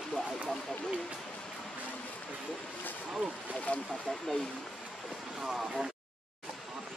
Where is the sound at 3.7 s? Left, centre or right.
Left.